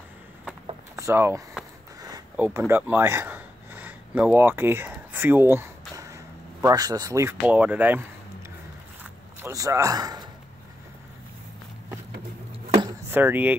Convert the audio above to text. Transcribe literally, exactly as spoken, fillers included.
So, opened up my Milwaukee Fuel brushless leaf blower today. It was uh, thirty-eight.